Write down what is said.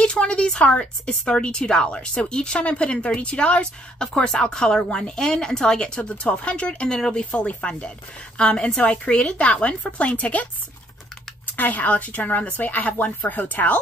Each one of these hearts is $32. So each time I put in $32, of course, I'll color one in until I get to the 1200, and then it'll be fully funded. And so I created that one for plane tickets. I'll actually turn around this way. I have one for hotel.